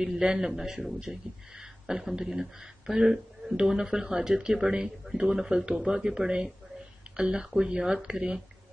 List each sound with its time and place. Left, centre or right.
0.0 s a man's voice: centre